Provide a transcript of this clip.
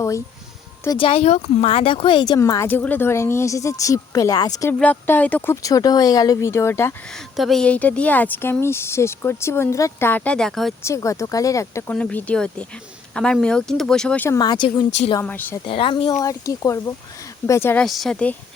ওই তো যাই হোক, মা দেখো এই যে মাছগুলো ধরে নিয়ে এসেছে ছিপ ফেলে। আজকের ব্লগটা হয়তো খুব ছোট হয়ে গেল ভিডিওটা, তবে এইটা দিয়ে আজকে আমি শেষ করছি বন্ধুরা। টাটা, দেখা হচ্ছে গতকালের একটা কোনো ভিডিওতে। আমার মেয়েও কিন্তু বসে বসে মাছ গুনছিল আমার সাথে, আর আমিও আর কি করব বেচারার সাথে।